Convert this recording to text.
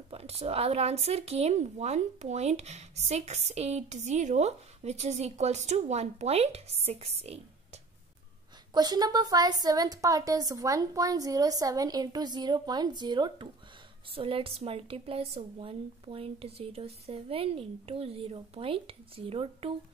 So our answer came 1.680, which is equals to 1.68. Question number 5, seventh part is 1.07 into 0.02. So let's multiply. So 1.07 into 0.02.